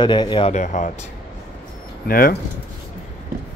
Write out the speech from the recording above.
Der Erde hat. Ne?